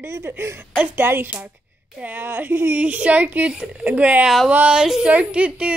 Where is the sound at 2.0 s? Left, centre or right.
Right.